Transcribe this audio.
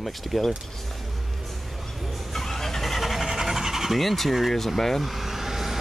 Mixed together. The interior isn't bad.